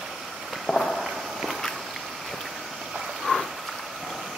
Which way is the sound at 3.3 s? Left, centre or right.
Centre.